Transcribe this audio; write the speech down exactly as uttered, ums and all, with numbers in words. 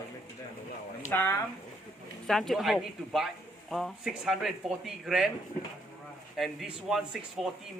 สาม สามจุดหก No, I need to buy อ๋อ six hundred forty gram and this one six hundred forty.